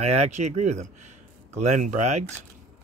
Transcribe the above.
I actually agree with him. Glenn Braggs.